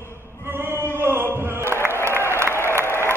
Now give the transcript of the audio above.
Through the